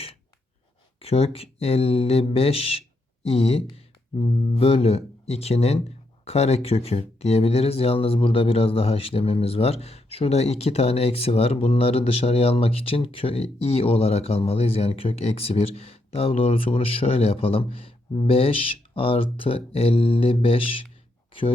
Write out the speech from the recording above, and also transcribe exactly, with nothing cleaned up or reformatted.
Kök elli beş i bölü ikinin karekökü diyebiliriz. Yalnız burada biraz daha işlemimiz var. Şurada iki tane eksi var. Bunları dışarıya almak için i olarak almalıyız. Yani kök eksi bir. Daha doğrusu bunu şöyle yapalım. beş artı elli beş kök